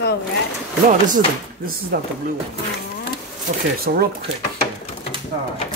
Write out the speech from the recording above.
Right? No, this is not the blue one. Okay, so real quick here. All right.